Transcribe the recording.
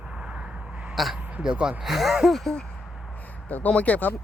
อ่ะ เดี๋ยวก่อน แต่ต้องมาเก็บครับ